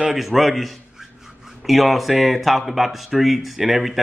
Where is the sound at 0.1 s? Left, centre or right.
Centre.